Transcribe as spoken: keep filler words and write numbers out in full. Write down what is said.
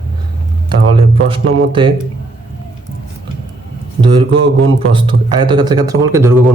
তাহলে প্রশ্ন মতে দৈর্ঘ্য গুণ প্রস্থ, আয়তক্ষেত্রের ক্ষেত্রফলকে দৈর্ঘ্য গুণ।